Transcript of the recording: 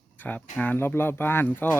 ครับงานรอบๆบ้านก็